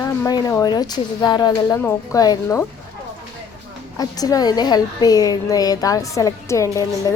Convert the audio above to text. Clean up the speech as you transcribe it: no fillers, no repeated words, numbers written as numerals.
അമ്മ ഇങ്ങനെ ഓരോ ചുരിദാറും അതെല്ലാം നോക്കുമായിരുന്നു. അച്ഛനും അതിനെ ഹെൽപ്പ് ചെയ്യുമായിരുന്നു, ഏതാ സെലക്ട് ചെയ്യേണ്ടതെന്നുള്ളത്.